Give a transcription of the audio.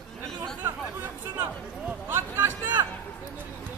Bak kaçtı.